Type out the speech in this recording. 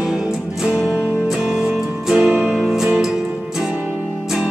(no speech)